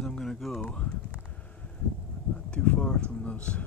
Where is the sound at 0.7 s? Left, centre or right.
Centre.